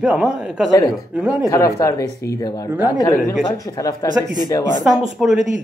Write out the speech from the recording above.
Ama kazanıyor. Evet. Ümraniye taraftar desteği de vardı. Ümraniye de öyle. Farkı şu, taraftar Mesela desteği de vardı. İstanbulspor öyle değildi.